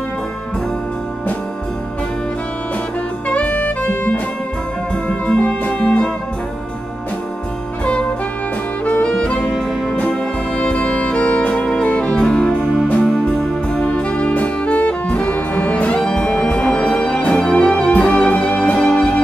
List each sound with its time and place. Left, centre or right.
3.3 s saxophone: centre
5.0 s music: centre
7.8 s music: centre
10.6 s music: centre